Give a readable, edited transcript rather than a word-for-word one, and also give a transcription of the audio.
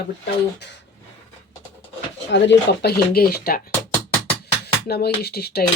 ಬಿಟ್ಟಾವು. ಆದ್ರೆ ಇವ್ರ ಪಪ್ಪ ಹಿಂಗೆ ಇಷ್ಟ, ನಮಗೆ ಇಷ್ಟ ಇಷ್ಟ ಇಲ್ಲ.